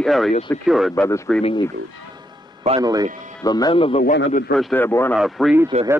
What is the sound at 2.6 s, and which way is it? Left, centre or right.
Speech, centre.